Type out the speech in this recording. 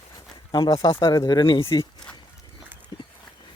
আমরা চাচারে ধরে নিয়েছি।